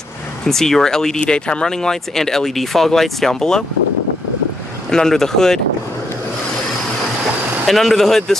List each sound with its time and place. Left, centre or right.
0.5 s speech: centre
4.9 s speech: centre
7.6 s speech: centre